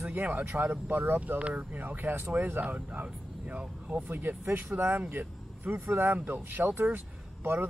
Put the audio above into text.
The game, I would try to butter up the other, castaways. I would, hopefully get fish for them, get food for them, build shelters, butter.